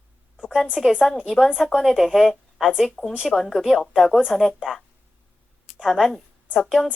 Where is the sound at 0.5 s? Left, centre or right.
Centre.